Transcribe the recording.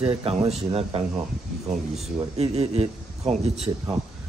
这共款新仔工吼，2024的111017吼。